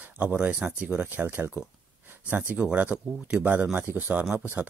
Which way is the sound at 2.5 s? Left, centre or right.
Centre.